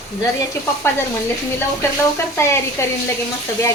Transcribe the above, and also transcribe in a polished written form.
जर याचे पप्पा जर म्हणले मी लवकर लवकर तयारी करीन, लगे मस्त बॅग.